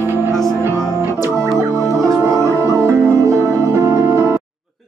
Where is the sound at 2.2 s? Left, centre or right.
Right.